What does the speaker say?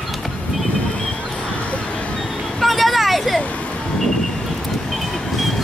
放掉再来一次。